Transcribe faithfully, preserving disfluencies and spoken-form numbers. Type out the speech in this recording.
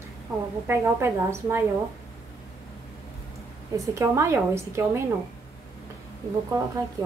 Ó, vou pegar o pedaço maior. Esse aqui é o maior, esse aqui é o menor. E vou colocar aqui, ó.